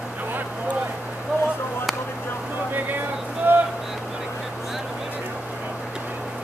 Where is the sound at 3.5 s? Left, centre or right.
Right.